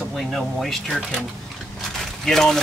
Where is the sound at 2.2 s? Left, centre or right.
Centre.